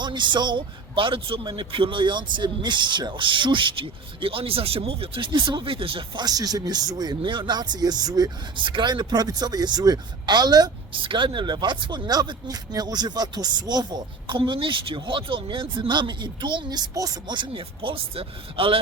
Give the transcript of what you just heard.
Oni są bardzo manipulujący mistrze, oszuści i oni zawsze mówią, to jest niesamowite, że faszyzm jest zły, neonazi jest zły, skrajny prawicowy jest zły, ale skrajne lewactwo, nawet nikt nie używa to słowo. Komuniści chodzą między nami i dumny sposób, może nie w Polsce, ale.